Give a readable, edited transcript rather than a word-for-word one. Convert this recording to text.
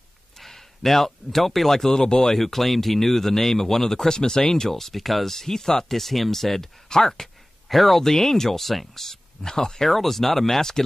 Now, don't be like the little boy who claimed he knew the name of one of the Christmas angels because he thought this hymn said, "Hark, Harold the Angel sings." Now, Harold is not a masculine